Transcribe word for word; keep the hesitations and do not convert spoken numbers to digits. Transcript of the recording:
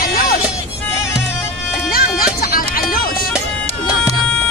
علوش هنا هنا تعال علوش. هنا.